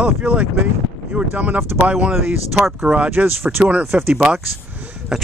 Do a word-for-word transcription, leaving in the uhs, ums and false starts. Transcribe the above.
Well, if you're like me, you were dumb enough to buy one of these tarp garages for two hundred fifty bucks.